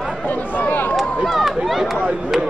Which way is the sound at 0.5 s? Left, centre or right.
Left.